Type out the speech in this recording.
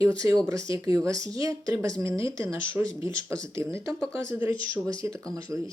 І оцей образ, який у вас є, треба змінити на щось більш позитивне. І там показує, до речі, що у вас є така можливість.